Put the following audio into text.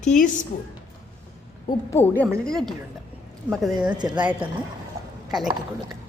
Teaspoon ഉപ്പ് കൂടി നമ്മളിതിലിട്ടിട്ടുണ്ട്. നമുക്കിത് ചെറുതായിട്ടൊന്ന് കലക്കി കൊടുക്കാം.